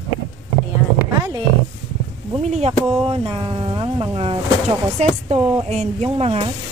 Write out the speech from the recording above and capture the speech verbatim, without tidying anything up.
Ayan, bale, bumili ako ng mga Choco Zesto and yung mga